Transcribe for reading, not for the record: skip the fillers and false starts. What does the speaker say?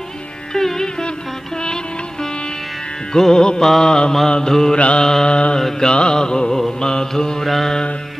Gopa Madhura Gavo Madhura.